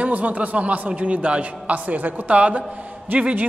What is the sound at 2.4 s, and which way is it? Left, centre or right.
A man's voice, right.